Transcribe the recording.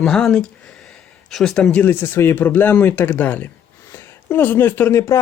Ганить, щось там ділиться своєю проблемою і так далі. Ну, з одної сторони, правильно.